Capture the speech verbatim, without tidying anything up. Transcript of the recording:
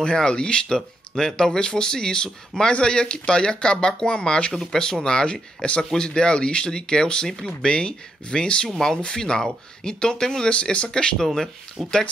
Realista, né? Talvez fosse isso, mas aí é que tá, ia acabar com a mágica do personagem, essa coisa idealista de que é sempre o bem vence o mal no final. Então temos esse, essa questão, né? O Tex.